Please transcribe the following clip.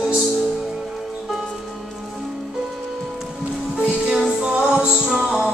We can fall strong.